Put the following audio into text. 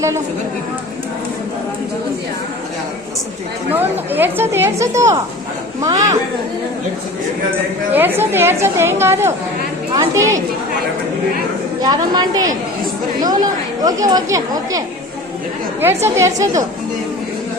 పిల్లలు. నో, ఏడ్చొద్దు, ఏడ్చొద్దు మా, ఏడ్చొద్దు, ఏడ్చొద్దు, ఏం కాదు. Aunty, Yadamma aunty, no no, okay okay okay, ఏడ్చొద్దు, ఏడ్చొద్దు.